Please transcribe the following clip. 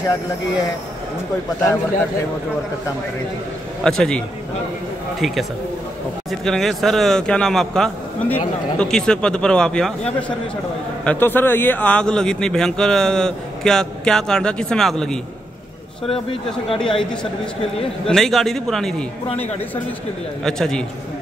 आग लगी है, उनको ही पता है, वर्कर थे वो जो वर्कर काम कर रहे थे। अच्छा जी, ठीक है सर। बातचीत करेंगे। सर क्या नाम आपका? मनदीप। तो किस पद पर हो आप यहाँ? यहाँ पे सर्विस एडवाइजर। तो सर ये आग लगी इतनी भयंकर, क्या क्या कारण था, किस समय आग लगी? सर अभी जैसे गाड़ी आई थी सर्विस के लिए। नई गाड़ी थी, पुरानी थी? पुरानी गाड़ी सर्विस के लिए आई। अच्छा जी।